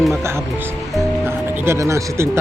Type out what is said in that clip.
Mga kaabos. Nag-edad na ng 70.